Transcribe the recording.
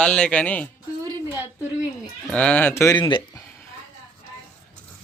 చాలే కానీ. తూరింది కాదు, తురిమింది. తూరిందే.